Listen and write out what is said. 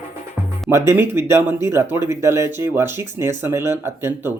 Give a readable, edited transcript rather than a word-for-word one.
माध्यमिक विद्यामंदिर रातवड विद्यालयाचे वार्षिक स्नेहसंमेलन अत्यंत.